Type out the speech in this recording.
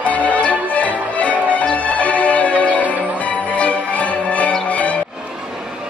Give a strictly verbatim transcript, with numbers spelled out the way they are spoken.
(no speech)